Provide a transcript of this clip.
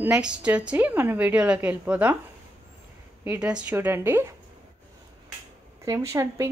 Next వచ్చి మనం వీడియోలోకి వెళ్ళిపోదాం. ఈ డ్రెస్ చూడండి, క్రిమ్షన్ పింక్.